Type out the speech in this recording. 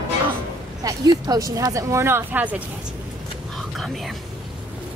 Oh, that youth potion hasn't worn off, has it yet? Oh, come here.